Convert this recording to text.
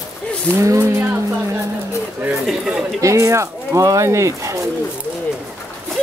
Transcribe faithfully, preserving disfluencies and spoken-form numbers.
Ia, moani.